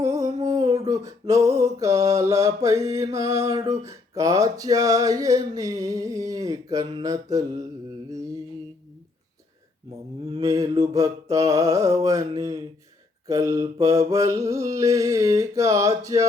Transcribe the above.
మూడు లోకాలపైనాడు కాత్యాయని కన్న తల్లి. మమ్మేలు భక్తావని కల్పవల్లి.